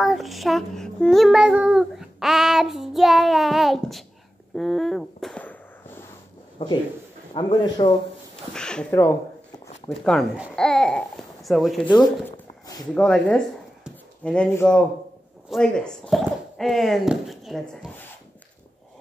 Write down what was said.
Не могу сделать. Okay, I'm gonna show a throw with Carmen. So what you do is you go like this, and then you go like this, and that's it.